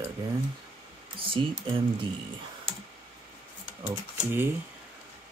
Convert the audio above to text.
Again, CMD. Okay.